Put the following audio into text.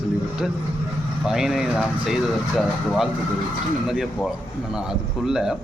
சொல்லிவிட்டு பயனை நாம் செய்ததற்கு அதற்கு வாழ்த்து தெரிவித்துட்டு நிம்மதியாக போகலாம். ஆனால் அதுக்குள்ளே.